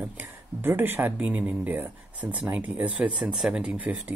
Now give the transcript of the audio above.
British had been in India since 1750.